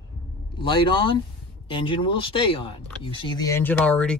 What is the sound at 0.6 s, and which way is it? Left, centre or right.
Speech, centre.